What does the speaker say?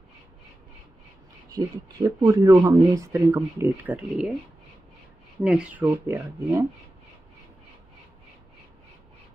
ये देखिए पूरी रो हमने इस तरह कंप्लीट कर ली है। नेक्स्ट रो पे आ गए हैं।